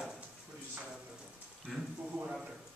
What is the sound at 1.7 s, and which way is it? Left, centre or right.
Speech, centre.